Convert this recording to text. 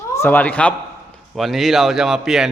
สวัสดีครับ วันนี้เราจะมาเปลี่ยน